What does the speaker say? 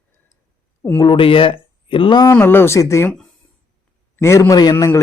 உங்களுடைய எல்லா நல்ல விஷயத்தையும் நேர்மறை எண்ணங்களை.